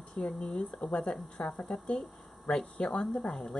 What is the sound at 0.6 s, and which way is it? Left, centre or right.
Speech, centre.